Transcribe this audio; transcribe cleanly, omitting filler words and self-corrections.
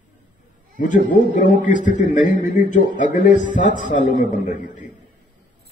मुझे वो ग्रहों की स्थिति नहीं मिली जो अगले 7 सालों में बन रही थी।